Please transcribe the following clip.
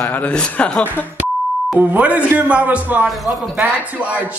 Out of this house. What is good, Marble Squad, and welcome back to our